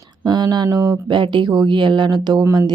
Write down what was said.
ನಾನು ಪ್ಯಾಟಿಗೆ ಹೋಗಿ ಎಲ್ಲನೂ ತೊಗೊಂಬಂದಿದ್ದೆ.